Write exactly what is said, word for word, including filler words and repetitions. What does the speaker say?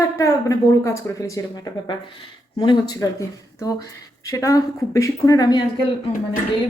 একটা মানে বড় কাজ করে ফেলেছি, এরকম একটা ব্যাপার মনে হচ্ছিলো আর কি। তো সেটা খুব বেশিক্ষণের আমি আজকাল মানে ডেলি।